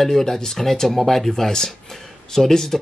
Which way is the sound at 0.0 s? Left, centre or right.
Centre.